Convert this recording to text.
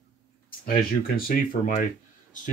As you can see, for my